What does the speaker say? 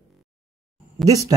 This